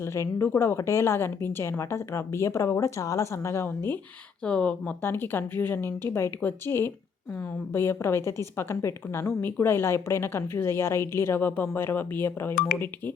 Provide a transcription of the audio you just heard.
రెండు కూడా ఒకటేలాగా అనిపించాయి అనమాట. బియ్యపు రవ్వ కూడా చాలా సన్నగా ఉంది. సో మొత్తానికి కన్ఫ్యూజన్ నుంచి బయటకు వచ్చి బియ్యపు రవ్వ అయితే తీసి పక్కన పెట్టుకున్నాను. మీకు కూడా ఇలా ఎప్పుడైనా కన్ఫ్యూజ్ అయ్యారా? ఇడ్లీ రవ్వ, బొంబాయి రవ్వ, బియ్యపు రవ్వ ఈ మూడింటికి?